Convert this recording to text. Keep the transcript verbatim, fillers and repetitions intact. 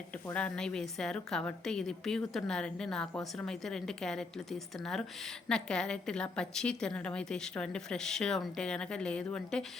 కూడా అన్నయ్య వేశారు. కాబట్టి ఇది పీగుతున్నారండి. నా కోసం అయితే రెండు క్యారెట్లు తీస్తున్నారు. నాకు క్యారెట్ ఇలా పచ్చి తినడం అయితే ఇష్టం అండి, ఫ్రెష్గా ఉంటే కనుక. లేదు అంటే.